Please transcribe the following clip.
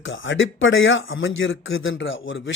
அடிப்படையாக அமைஞ்சிருக்குதுன்ற ஒரு